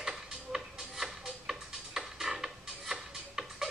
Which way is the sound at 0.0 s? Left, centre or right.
Centre.